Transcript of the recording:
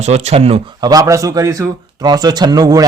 396. હવે આપણે શું કરીશું? 396 ગુણ્યા.